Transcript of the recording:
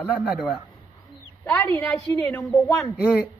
Allah ina da waya. Tsari na shine number one. Eh.